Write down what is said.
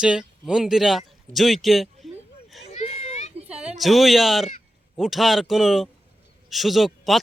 মন্দিরা জুইকে, জুই আর উঠার কোনো সুযোগ।